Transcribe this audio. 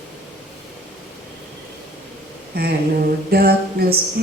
Hello, darkness.